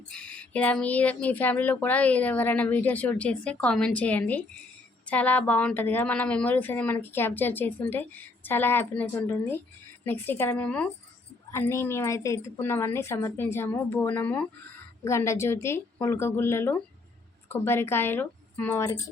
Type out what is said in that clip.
ఇలా మీ మీ ఫ్యామిలీలో కూడా ఎవరైనా వీడియో షూట్ చేస్తే కామెంట్ చేయండి. చాలా బాగుంటుంది కదా, మన మెమొరీస్ అని మనకి క్యాప్చర్ చేస్తుంటే చాలా హ్యాపీనెస్ ఉంటుంది. నెక్స్ట్ ఇక్కడ మేము అన్నీ మేమైతే ఎత్తుకున్నవన్నీ సమర్పించాము. బోనము, గండజ్యోతి, మొలక గుల్లలు, కొబ్బరికాయలు అమ్మవారికి.